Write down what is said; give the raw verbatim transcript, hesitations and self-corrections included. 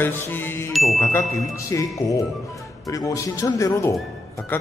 아이씨로 가깝게 위치해 있고, 그리고 신천대로도 가깝게.